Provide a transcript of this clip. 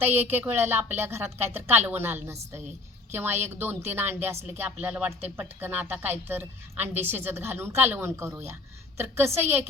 आता एक एक वेळेला आपल्या घरात काय तर कालवण आलं नसतंय किंवा एक दोन तीन अंडे असले की आपल्याला वाटतंय पटकन आता काय तर अंडे शिजत घालून कालवण करूया. तर कसं एक.